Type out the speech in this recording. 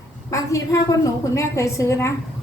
บางทีผ้าขนหนูคุณแม่เคยซื้อนะ